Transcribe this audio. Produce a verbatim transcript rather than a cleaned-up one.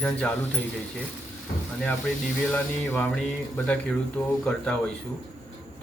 ચાલુ થઈ ગઈ છે અને આપણે દિવેલાની વાવણી બધા ખેડૂતો કરતા હોઈશું.